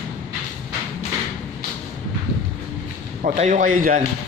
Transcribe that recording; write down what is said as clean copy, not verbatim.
O, tayo kayo dyan.